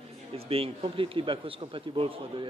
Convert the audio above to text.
It's being completely backwards compatible for the